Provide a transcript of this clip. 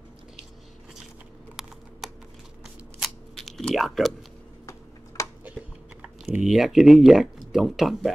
Jakob. Yakety yak, don't talk back.